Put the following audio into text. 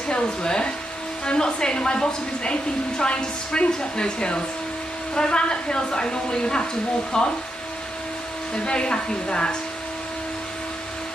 Hills were. And I'm not saying that my bottom isn't aching from trying to sprint up those hills, but I ran up hills that I normally would have to walk on. So very happy with that.